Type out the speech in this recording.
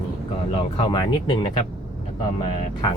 นี่ก็ลองเข้ามานิดนึงนะครับ แล้วก็มาทาง